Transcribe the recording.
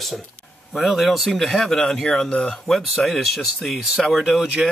Well, they don't seem to have it on here on the website. It's just the Sourdough